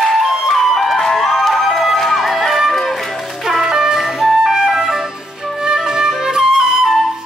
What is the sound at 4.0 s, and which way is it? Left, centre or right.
Music, centre.